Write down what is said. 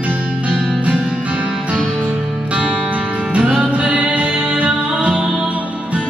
Up and on.